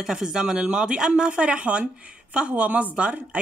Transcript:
في الزمن الماضي. أما فرح فهو مصدر.